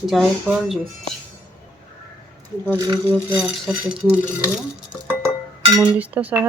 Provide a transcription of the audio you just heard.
জায়ফল দিচ্ছি। এবার এগুলোকে একসাথে এখানে দিয়ে মন্দিস্তা।